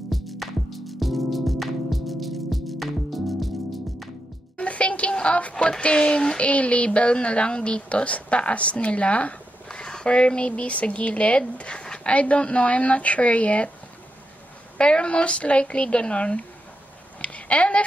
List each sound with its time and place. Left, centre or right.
0.1 s music: centre
4.6 s music: left
5.1 s a sound: left
5.5 s a woman's voice: left
6.4 s a woman's voice: left
9.7 s a sound: centre
10.0 s speech: left
12.1 s speech: left
14.8 s a woman's voice: left
17.2 s a sound: left